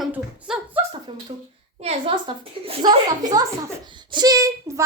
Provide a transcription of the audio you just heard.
Ją tu. Zostaw ją tu. Nie, zostaw. Zostaw, zostaw. 3, 2.